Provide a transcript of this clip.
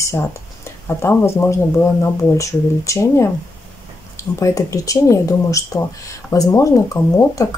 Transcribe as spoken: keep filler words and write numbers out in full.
А там, возможно, было на большее увеличение. По этой причине я думаю, что, возможно, кому-то,